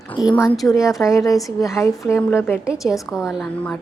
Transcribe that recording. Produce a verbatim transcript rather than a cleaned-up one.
ఈ Manchuria, fried rice ఇవి high ఫ్లేమ్లో పెట్టి చేసుకోవాలన్నమాట.